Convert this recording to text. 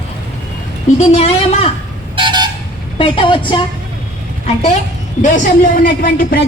ఇది న్యాయమా? పెట్టవచ్చా? అంటే దేశంలో ఉన్నటువంటి